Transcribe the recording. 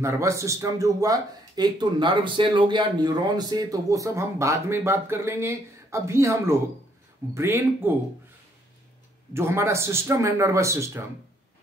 Nervous system जो हुआ, एक तो नर्व सेल हो गया, न्यूरॉन से, तो वो सब हम बाद में बात कर लेंगे। अभी हम लोग ब्रेन को, जो हमारा सिस्टम है नर्वस सिस्टम,